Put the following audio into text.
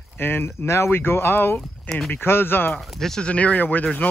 And now we go out, and because this is an area where there's no